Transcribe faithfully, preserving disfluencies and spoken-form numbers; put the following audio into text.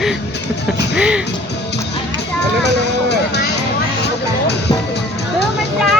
ซื้อไหมจ้า